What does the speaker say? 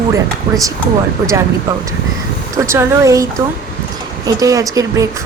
গুড় অ্যাড করেছি, খুব অল্প জাগরি পাউডার। তো চলো এই তো এটাই আজকের ব্রেকফাস্ট।